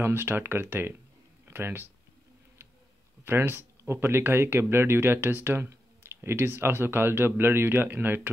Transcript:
हम स्टार्ट करते हैं। फ्रेंड्स ऊपर लिखा है कि blood urea test, it is also called blood urea.